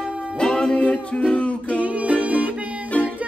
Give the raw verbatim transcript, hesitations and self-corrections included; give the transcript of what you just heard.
Wanted to go. Deep in the